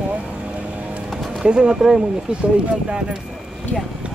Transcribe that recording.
Ese no trae muñequito ahí. $12. Yeah.